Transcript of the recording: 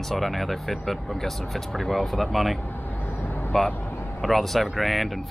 So I don't know how they fit, but I'm guessing it fits pretty well for that money. But I'd rather save a grand and